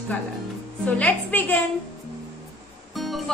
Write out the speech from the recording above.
Color. So let's begin.